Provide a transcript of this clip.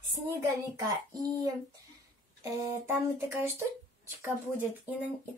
Снеговика. И там такая штучка будет, и